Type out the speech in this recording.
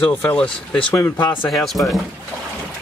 Little fellas, they're swimming past the houseboat.